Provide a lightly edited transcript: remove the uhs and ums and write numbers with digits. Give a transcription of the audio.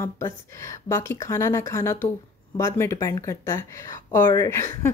बस बाकी खाना ना खाना तो बाद में डिपेंड करता है। और।